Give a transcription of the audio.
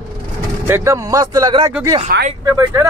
एकदम मस्त लग रहा है क्योंकि हाइट पे बैठे ना।